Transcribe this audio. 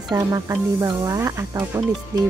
Bisa makan di bawah ataupun di